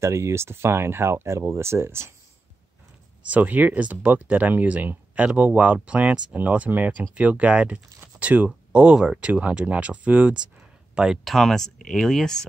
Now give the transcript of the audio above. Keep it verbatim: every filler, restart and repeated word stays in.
That I use to find how edible this is. So here is the book that I'm using, Edible Wild Plants, a North American Field Guide to Over two hundred Natural Foods by Thomas Elias.